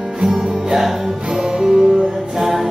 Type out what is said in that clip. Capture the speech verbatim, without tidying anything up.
ยังหัวใจ